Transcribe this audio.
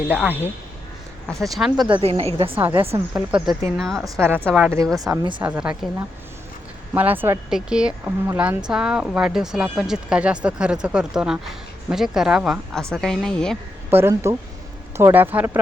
आहे. असं छान पद्धतीनं एकदा साध्या सिंपल पद्धतीनं स्वराचा वाढदिवस आम्ही साजरा केला. मला असं वाटते की मुलांचा वाढदिवसाला आपण जितका जास्त खर्च करतो ना, म्हणजे करावा असं काही नाही आहे, परंतु थोड्याफार.